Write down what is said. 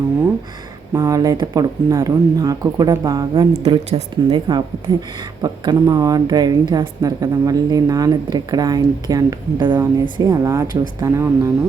మా వాళ్ళు అయితే పడుకున్నారు. నాకు కూడా బాగా నిద్ర వచ్చేస్తుంది. కాకపోతే పక్కన మా వారు డ్రైవింగ్ చేస్తున్నారు కదా, మళ్ళీ నా నిద్ర ఇక్కడ ఆయనకి అంటుకుంటుందో అనేసి అలా చూస్తూనే ఉన్నాను.